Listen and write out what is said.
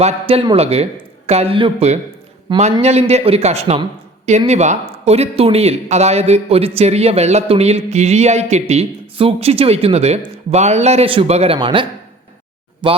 വറ്റൽമുളക്, കല്ലുപ്പ്, മഞ്ഞളിൻ്റെ ഒരു കഷ്ണം എന്നിവ ഒരു തുണിയിൽ, അതായത് ഒരു ചെറിയ വെള്ളത്തുണിയിൽ കിഴിയായി കെട്ടി സൂക്ഷിച്ചു വയ്ക്കുന്നത് വളരെ ശുഭകരമാണ്.